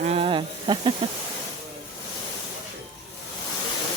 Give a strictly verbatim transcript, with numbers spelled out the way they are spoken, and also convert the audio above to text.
Ah.